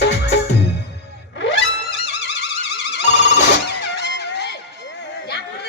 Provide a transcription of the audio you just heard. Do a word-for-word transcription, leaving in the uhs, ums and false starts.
ಯಾಕ್?